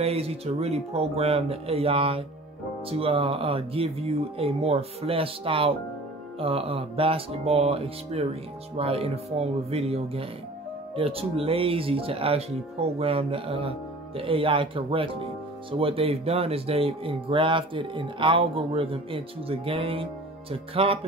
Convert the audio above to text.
Lazy to really program the AI to give you a more fleshed out basketball experience, right, in the form of a video game. They're too lazy to actually program the AI correctly. So what they've done is they've engrafted an algorithm into the game to compensate.